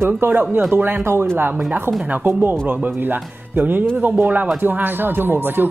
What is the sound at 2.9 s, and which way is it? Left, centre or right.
Speech, right.